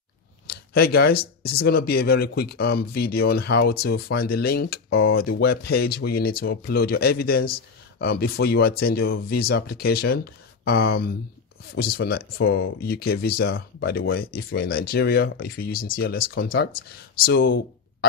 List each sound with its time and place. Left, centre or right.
0.5 s speech: left